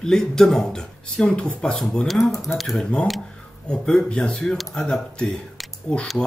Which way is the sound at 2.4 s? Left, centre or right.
Centre.